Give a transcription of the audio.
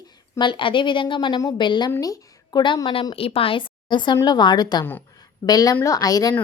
మళ్ళీ అదేవిధంగా మనము బెల్లంని కూడా మనం ఈ పాయసంలో వాడుతాము. బెల్లంలో ఐరన్.